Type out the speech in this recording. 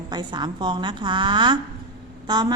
ไป 3 ฟองนะคะ ต่อมา